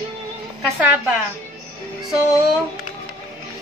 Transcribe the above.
Kasaba. So,